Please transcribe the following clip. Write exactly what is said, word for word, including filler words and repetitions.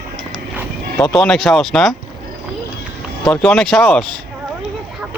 তোর তো অনেক সাহস না? তোর কি অনেক সাহস?